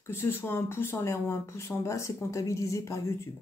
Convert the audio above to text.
Que ce soit un pouce en l'air ou un pouce en bas, c'est comptabilisé par YouTube.